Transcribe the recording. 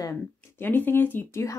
The only thing is you do have